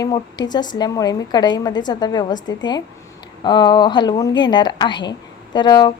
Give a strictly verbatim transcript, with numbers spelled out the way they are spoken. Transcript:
मोठीच असल्यामुळे मी कढईमध्येच आता व्यवस्थित हे हलवून घेणार आहे. तर.